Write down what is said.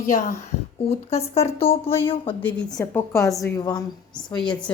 Я утка з картоплею. От дивіться, показую вам своє це.